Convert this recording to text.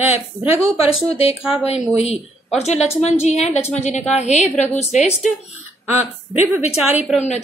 भृगु परशु देखा वही मोही। और जो लक्ष्मण जी हैं, लक्ष्मण जी ने कहा हे भृगु श्रेष्ठ, भृग विचारी प्रवृत्त।